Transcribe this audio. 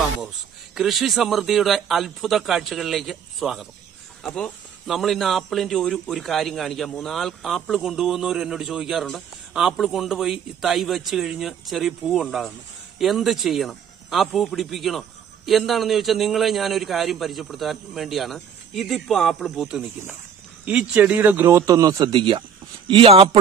Farm house കൃഷി സമൃദ്ധിയുടെ അത്ഭുത കാഴ്ചകളിലേക്ക് സ്വാഗതം. അപ്പോൾ നമ്മൾ ഇന്ന് ആപ്പിളിന്റെ ഒരു കാര്യം കാണിക്കാൻ പോകുന്നു. ആപ്പിൾ കൊണ്ടുപോകുന്നവർ എന്നോട് ചോദിക്കാറുണ്ട്, ആപ്പിൾ കൊണ്ടുപോയി തൈ വെച്ച് കഴിഞ്ഞ് ചെറിയ പൂ ഉണ്ടാകുന്നു, എന്ത് ചെയ്യണം, ആ പൂ പിടിപ്പിക്കണോ എന്താണെന്ന് ചോദിച്ചാൽ നിങ്ങളെ ഞാനൊരു കാര്യം പരിചയപ്പെടുത്താൻ വേണ്ടിയാണ്. ഇതിപ്പോ ആപ്പിൾ പൂത്ത് നിൽക്കുന്ന ഈ ചെടിയുടെ ഗ്രോത്ത് ഒന്ന് ശ്രദ്ധിക്കുക. ഈ ആപ്പിൾ